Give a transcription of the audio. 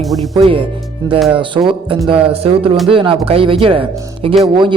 கூட்டிகிட்டு போய் இந்த செவுத்துல வந்து நான் இப்போ கை வைக்கிறேன், எங்கேயோ ஓங்கி.